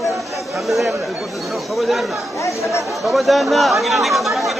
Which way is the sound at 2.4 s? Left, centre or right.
Left.